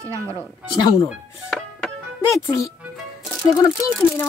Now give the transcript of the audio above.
シナモロール。シナモロール。で、次。で、このピンクの入れ